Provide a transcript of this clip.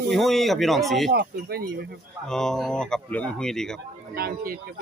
อุ้ยหุยครับพี่น้องสี พ่อขึ้นไปนี่ไหมครับ อ๋อครับเหลืองอุ้ยหุยดีครับ ตามเขตกับ